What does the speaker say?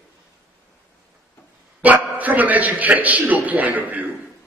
But from an educational point of view,